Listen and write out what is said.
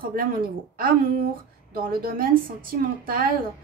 Problèmes au niveau amour, dans le domaine sentimental.